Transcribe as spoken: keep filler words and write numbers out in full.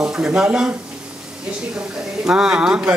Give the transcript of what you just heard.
למעלה. יש לי גם כאלה. טיפה.